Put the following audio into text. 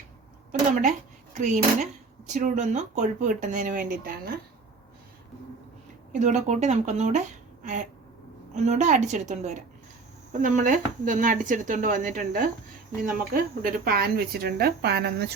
അപ്പം നമ്മുടെ ക്രീമിന് ഇച്ചിരി കൂടെ ഒന്ന് കൊഴുപ്പ് കിട്ടുന്നതിന് വേണ്ടിയിട്ടാണ്. ഇതുകൂടെ കൂട്ടി നമുക്കൊന്നുകൂടെ അടിച്ചെടുത്തുകൊണ്ട് വരാം. അപ്പം നമ്മൾ ഇതൊന്ന് അടിച്ചെടുത്തുകൊണ്ട് വന്നിട്ടുണ്ട്. ഇനി നമുക്ക് ഇവിടെ ഒരു പാൻ വെച്ചിട്ടുണ്ട്. പാനൊന്ന്